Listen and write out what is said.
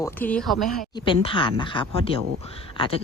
ที่นี่เขาไม่ให้ที่เป็นถ่านนะคะ เพราะเดี๋ยวอาจจะ